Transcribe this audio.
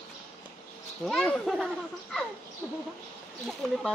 Ini.